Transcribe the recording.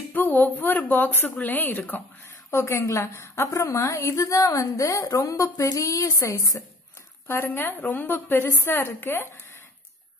ஒவ்வொரு பாக்ஸுக்குள்ளேயும் இருக்கும். ஓகேங்களா? அப்புறமா இதுதான் வந்து ரொம்ப பெரிய சைஸ். பாருங்க, ரொம்ப பெருசா இருக்கு.